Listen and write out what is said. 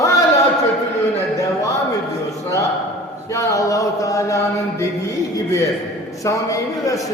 Hala kötülüğüne devam ediyorsa, yani Allahu Teala'nın dediği gibi samimi ve